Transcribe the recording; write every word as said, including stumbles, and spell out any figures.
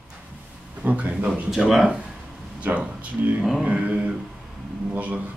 Okej, dobrze. Działa? Działa, czyli O. yy, może.